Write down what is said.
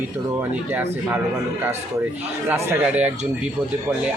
ভিতরেও অনেকে আছে ভালো ভালো কাজ করে। রাস্তাঘাটে একজন বিপদে পড়লে।